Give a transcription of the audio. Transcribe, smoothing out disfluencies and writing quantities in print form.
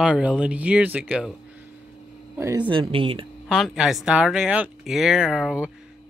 Ellen years ago. What does it mean? Honkai Star Rail? Ew.